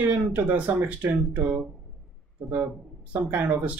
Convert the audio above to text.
Even to the some extent to the some kind of a